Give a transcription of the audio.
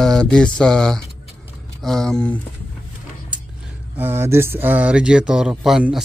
This radiator fan.